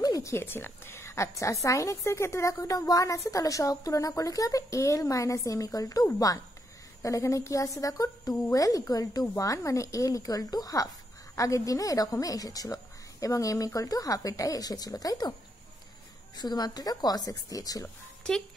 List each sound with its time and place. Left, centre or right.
0.0 s a woman's voice: left
16.3 s speech: left